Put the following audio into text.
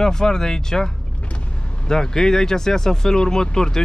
Afară de aici, dacă e de aici să iasă în felul următor. Te